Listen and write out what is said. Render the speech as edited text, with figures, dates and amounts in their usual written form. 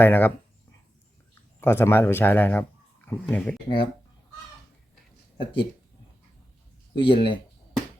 นะครับ ก็สามารถเอาไปใช้ได้นะครับ เนี่ยนะครับ ถ้าติด ตู้เย็นเลย